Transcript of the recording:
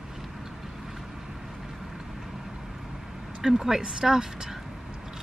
I'm quite stuffed.